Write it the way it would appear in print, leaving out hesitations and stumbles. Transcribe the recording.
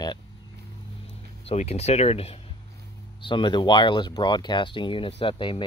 So we considered some of the wireless broadcasting units that they make.